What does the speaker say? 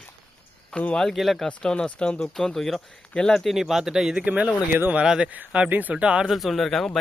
உன் வாழ்க்கையில் கஷ்டம் நஷ்டம் துக்கம் துயரம் எல்லாத்தையும் நீ பார்த்துட்ட, இதுக்கு மேலே உனக்கு எதுவும் வராது அப்படின்னு சொல்லிட்டு ஆறுதல் சொல்லிருக்காங்க.